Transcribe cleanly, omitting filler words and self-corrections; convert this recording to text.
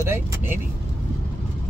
Maybe.